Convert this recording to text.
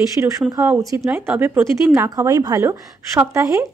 বেশি রসুন খাওয়া উচিত নয়, তবে প্রতিদিন না খাওয়াই ভালো। সপ্তাহে